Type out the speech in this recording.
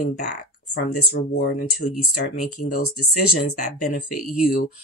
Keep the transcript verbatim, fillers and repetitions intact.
Back from this reward until you start making those decisions that benefit you.